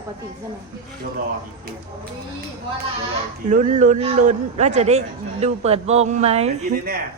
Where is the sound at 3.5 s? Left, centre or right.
Right.